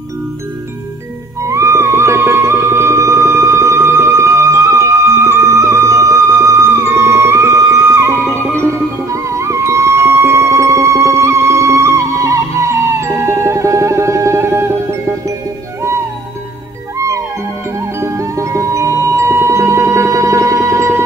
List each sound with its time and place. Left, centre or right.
1.4 s music: right
17.7 s music: right